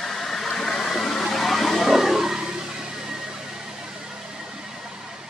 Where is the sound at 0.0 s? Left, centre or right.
Centre.